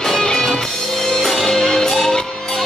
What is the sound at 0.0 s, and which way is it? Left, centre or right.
Music, centre.